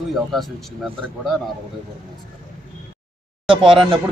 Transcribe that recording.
ఈ అవకాశం ఇచ్చిన మీ అందరికీ కూడా నా హృదయపూర్వక నమస్కారం. పోరాడినప్పుడు.